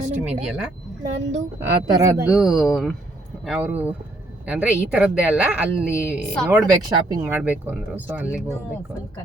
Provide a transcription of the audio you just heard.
Costume ಇದೆಯಲ್ಲ, ನಂದು. ಆ ಥರದ್ದು ಅವರು, ಅಂದರೆ ಈ ಥರದ್ದೇ ಅಲ್ಲ, ಅಲ್ಲಿ ನೋಡ್ಬೇಕು, ಶಾಪಿಂಗ್ ಮಾಡಬೇಕು ಅಂದರು. ಸೊ ಅಲ್ಲಿಗೆ ಹೋಗ್ಬೇಕು.